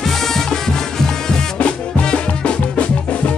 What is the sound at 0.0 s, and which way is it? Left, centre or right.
Music, centre.